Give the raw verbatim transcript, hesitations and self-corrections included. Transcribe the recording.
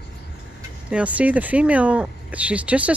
Now see, the female, she's just as